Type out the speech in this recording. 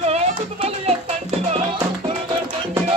కుతుబలు ఎత్తండిరో.